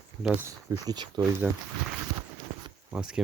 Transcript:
Biraz güçlü çıktı, o yüzden maske.